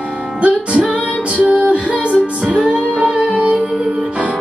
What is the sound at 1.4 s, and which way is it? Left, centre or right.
Music, right.